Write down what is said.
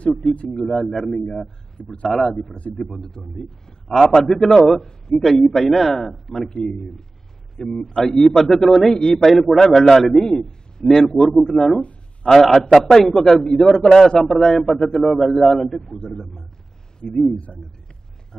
టీచింగ్లా లెర్నింగా ఇప్పుడు చాలా అది ప్రసిద్ధి పొందుతోంది. ఆ పద్ధతిలో ఇంకా ఈ పైన మనకి ఈ పద్ధతిలోనే ఈ పైన కూడా వెళ్ళాలని నేను కోరుకుంటున్నాను. అది తప్ప ఇంకొక ఇదివరకులా సంప్రదాయం పద్ధతిలో వెళ్ళాలంటే కుదరదమ్మా. ఇది సంగతి.